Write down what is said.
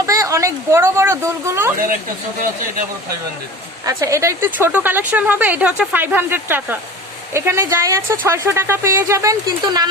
হবে অনেক বড় বড় দুলগুলো। এটার একটা ছোট আছে, এটা আবার 500। আচ্ছা, এটা একটু ছোট কালেকশন হবে, এটা হচ্ছে 500 টাকা। এখানে যাই আছে 600 টাকা পেয়ে যাবেন, কিন্তু নানা।